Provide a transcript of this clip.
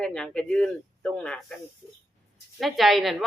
ฮ็ดหยังก็ยืนตรงหน้ากันในใจนั่น